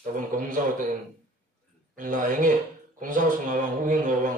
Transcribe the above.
Tabang kahung jao tan. Hinla henge, kahung jao sunga vang huhhing ho vang